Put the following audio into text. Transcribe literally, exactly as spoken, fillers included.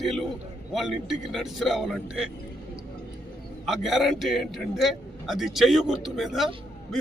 వాళ్ళ ఇంటికి నడిచి రావాలంటే ఆ గ్యారంటీ ఏంటంటే అది చెయ్యి గుర్తు మీద.